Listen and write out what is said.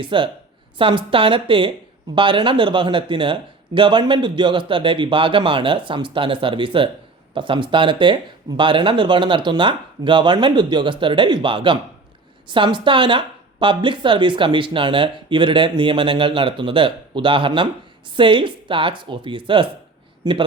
സംസ്ഥാനത്തെ ഭരണനിർവഹണത്തിന് ഗവൺമെൻറ് ഉദ്യോഗസ്ഥരുടെ വിഭാഗമാണ് സംസ്ഥാന സർവീസ്. സംസ്ഥാനത്തെ ഭരണനിർവഹണം നടത്തുന്ന ഗവൺമെൻറ് ഉദ്യോഗസ്ഥരുടെ വിഭാഗം. സംസ്ഥാന പബ്ലിക് സർവീസ് കമ്മീഷനാണ് ഇവരുടെ നിയമനങ്ങൾ നടത്തുന്നത്. ഉദാഹരണം, sales tax officers. ഇനി.